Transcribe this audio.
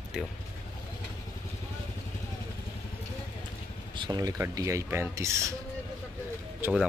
सकते हो। सोनालिका DI 35 14।